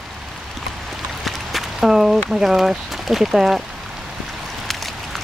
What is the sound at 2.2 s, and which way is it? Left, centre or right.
Speech, centre.